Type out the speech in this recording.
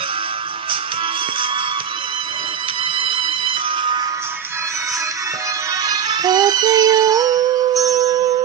At ngayon.